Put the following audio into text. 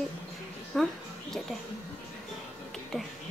Hah? Sekejap deh. Sekejap deh.